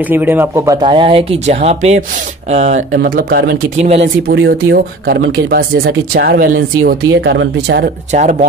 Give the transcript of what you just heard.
पिछली वीडियो में आपको बताया है कि जहां पे मतलब कार्बन की 3 वैलेंसी पूरी होती हो, कार्बन के पास जैसा कि 4 वैलेंसी होती है, कार्बन पे चार बॉन्ड।